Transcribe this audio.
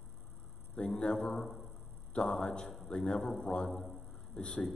They never dodge. They never run. They say,